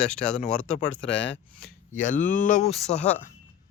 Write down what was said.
ಅಷ್ಟೇ. ಅದನ್ನು ಹೊರತುಪಡಿಸಿದ್ರೆ ಎಲ್ಲವೂ ಸಹ.